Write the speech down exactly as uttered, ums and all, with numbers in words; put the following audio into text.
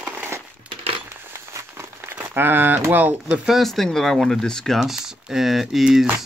Uh, well, the first thing that I want to discuss uh, is